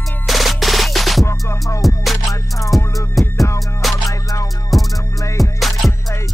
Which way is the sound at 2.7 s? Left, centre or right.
Centre.